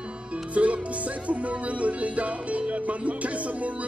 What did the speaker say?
Fill up the safe with more realer than y'all. My new case of more.